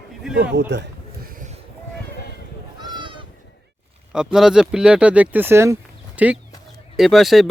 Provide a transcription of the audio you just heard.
আপনারা যে প্লেয়ারটা দেখতেছেন ঠিক এপাশে।